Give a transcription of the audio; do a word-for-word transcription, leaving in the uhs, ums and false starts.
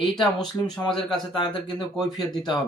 এইটা মুসলিম সমাজের কাছে তাদের কিন্তু কৈফিয়ত দিতে হবে।